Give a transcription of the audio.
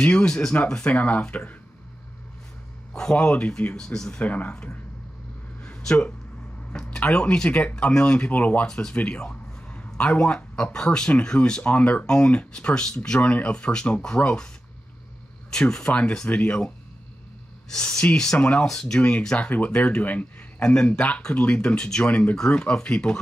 Views is not the thing I'm after. Quality views is the thing I'm after. So I don't need to get a million people to watch this video. I want a person who's on their own journey of personal growth to find this video, see someone else doing exactly what they're doing, and then that could lead them to joining the group of people.